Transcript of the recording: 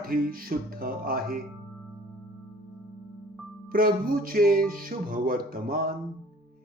शुद्ध आहे. प्रभूचे शुभ वर्तमान.